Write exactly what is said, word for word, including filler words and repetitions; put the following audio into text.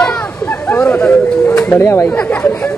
और बता, बढ़िया भाई।